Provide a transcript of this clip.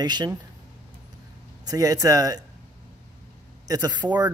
So yeah, it's a Ford.